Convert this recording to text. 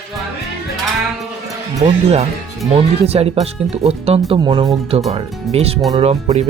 বন্ধুরা, মন্দিরের চারিপাশ কিন্তু অত্যন্ত মনোমুগ্ধকর, বেশ মনোরম পরিবেশ।